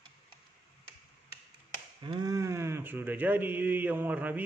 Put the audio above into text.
Sudah jadi yang warna biru.